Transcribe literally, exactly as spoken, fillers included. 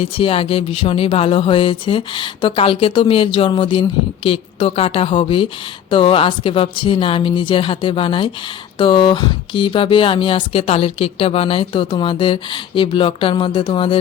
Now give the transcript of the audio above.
আগে ভীষণই ভালো হয়েছে। তো কালকে তো মেয়ের জন্মদিন, কেক তো কাটা হবেই। তো আজকে ভাবছি না আমি নিজের হাতে বানাই। তো কিভাবে আমি আজকে তালের কেকটা বানাই, তো তোমাদের এই ব্লগটার মধ্যে তোমাদের।